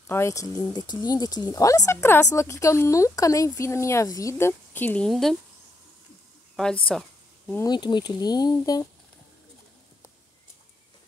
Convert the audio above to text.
Olha que linda, que linda, que linda. Olha essa crássula aqui que eu nunca nem vi na minha vida. Que linda. Olha só. Muito, muito linda.